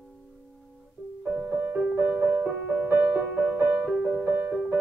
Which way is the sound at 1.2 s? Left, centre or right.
Right.